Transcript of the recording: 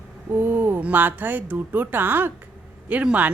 ও, মাথায় দুটো টাক, এর মানে?